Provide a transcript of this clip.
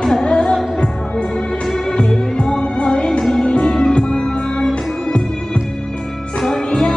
強求，期望佢憐憫。誰人？